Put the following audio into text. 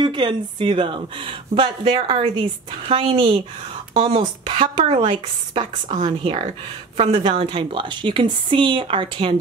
You can see them. But there are these tiny, almost pepper-like specks on here from the Valentine blush. You can see our